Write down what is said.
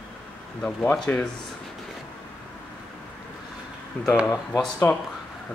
The watch is the Vostok.